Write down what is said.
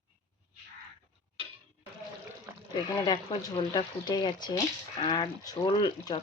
তো এখানে দেখো ঝোলটা ফুটে গেছে, আর ঝোল যত